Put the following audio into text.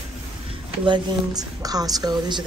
Leggings, Costco. These are